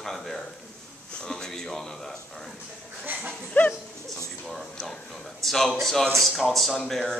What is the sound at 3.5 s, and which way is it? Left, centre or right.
Dog, left.